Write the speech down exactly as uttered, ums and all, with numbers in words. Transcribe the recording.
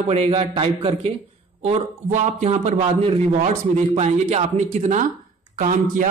पड़ेगा टाइप करके, और वो आप यहाँ पर बाद में रिवॉर्ड्स में देख पाएंगे कि आपने कितना काम किया।